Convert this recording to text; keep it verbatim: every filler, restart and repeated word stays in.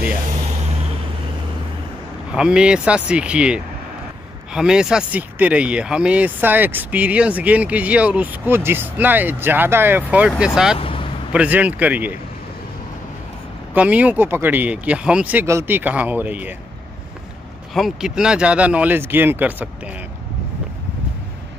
लिया। हमेशा सीखिए, हमेशा सीखते रहिए, हमेशा एक्सपीरियंस गेन कीजिए और उसको जितना ज़्यादा एफर्ट के साथ प्रेजेंट करिए। कमियों को पकड़िए कि हमसे गलती कहाँ हो रही है, हम कितना ज़्यादा नॉलेज गेन कर सकते हैं।